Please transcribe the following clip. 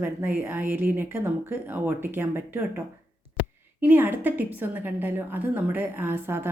വരുന്ന എലീനൊക്കെ നമുക്ക് ഓട്ടിക്കാൻ പറ്റും കേട്ടോ. ഇനി അടുത്ത ടിപ്സ് ഒന്ന് കണ്ടാലോ. അത് നമ്മുടെ സാധാ.